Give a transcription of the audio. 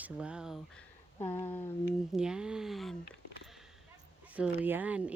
Wow. Yan. So, yan.